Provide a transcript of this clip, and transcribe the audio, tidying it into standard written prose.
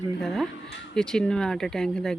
ఉంది కదా, ఈ చిన్న వాటర్ ట్యాంక్ దగ్గర.